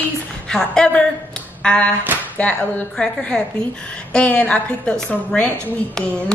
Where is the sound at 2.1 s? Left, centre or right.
Right.